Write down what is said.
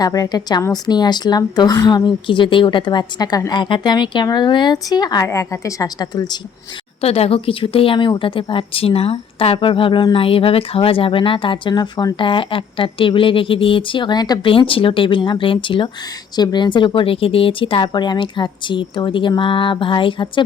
তারপরে একটা চামচ নিয়ে আসলাম। তো আমি কিছুতেই ওঠাতে পারছি না, কারণ এক হাতে আমি ক্যামেরা ধরে আছি আর এক হাতে শ্বাসটা তুলছি। তো দেখো কিছুতেই আমি ওঠাতে পারছি না। তারপর ভাবলাম না, এভাবে খাওয়া যাবে না, তার জন্য ফোনটা একটা টেবিলে রেখে দিয়েছি। ওখানে একটা ব্রেঞ্চ ছিল, টেবিল না ব্রেঞ্চ ছিল, সেই ব্রেঞ্চের উপর রেখে দিয়েছি। তারপরে আমি খাচ্ছি। তো ওইদিকে মা ভাই খাচ্ছে।